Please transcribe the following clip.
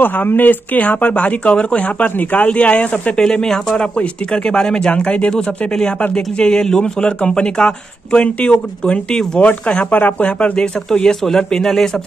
तो हमने इसके यहाँ पर बाहरी कवर को यहाँ पर निकाल दिया है। सबसे पहले मैं यहाँ पर आपको स्टिकर के बारे में जानकारी दे दूं। सबसे पहले यहाँ पर देख लीजिए, ये loom solar company का 20 वॉट का यहाँ पर आपको यहाँ पर देख सकते हो ये सोलर पैनल है। सबसे